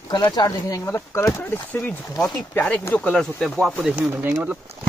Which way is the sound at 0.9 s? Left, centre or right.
Left.